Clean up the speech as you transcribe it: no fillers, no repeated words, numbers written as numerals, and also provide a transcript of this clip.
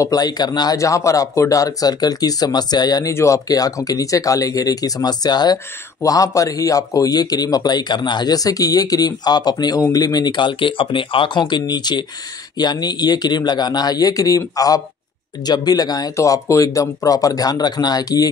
Apply करना है जहां पर आपको डार्क सर्कल की समस्या यानी जो आपके आंखों के नीचे काले घेरे की समस्या है वहां पर ही आपको ये क्रीम अप्लाई करना है। जैसे कि ये क्रीम आप अपनी उंगली में निकाल के अपने आँखों के नीचे यानी ये क्रीम लगाना है। ये क्रीम आप जब भी लगाएं तो आपको एकदम प्रॉपर ध्यान रखना है कि ये